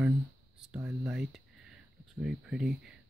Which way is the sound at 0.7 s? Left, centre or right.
Centre.